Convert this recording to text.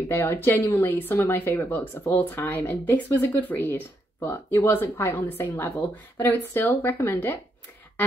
They are genuinely some of my favourite books of all time, and this was a good read, but it wasn't quite on the same level, but I would still recommend it.